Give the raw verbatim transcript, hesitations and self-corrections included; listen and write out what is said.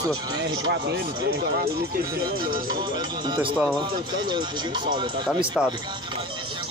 Tem R quatro ele? Tem R quatro? Não tem estola não. Tá mistado.